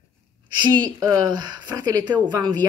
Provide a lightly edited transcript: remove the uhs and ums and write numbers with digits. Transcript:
Și fratele tău va învia.